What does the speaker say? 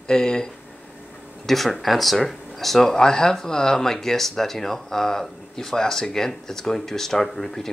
a different answer. So I have my guess that if I ask again, it's going to start repeating.